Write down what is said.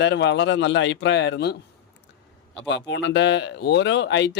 എല്ലാവരും വളരെ നല്ല അഭിപ്രായമായിരുന്നു. അപ്പോൾ അപ്പൂണ്ണന്റെ ഓരോ ഐറ്റം.